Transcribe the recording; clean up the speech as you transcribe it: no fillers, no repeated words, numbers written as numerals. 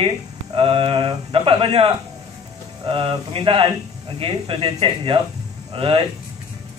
Dapat banyak permintaan. Okay, so saya check sekejap. Alright.